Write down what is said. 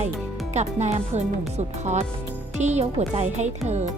กับนายอำเภอหนุ่มสุดฮอตที่ยกหัวใจให้เธอ